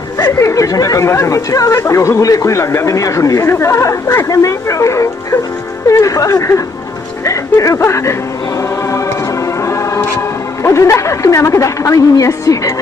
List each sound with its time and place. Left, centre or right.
0.3 s speech: left
8.5 s music: left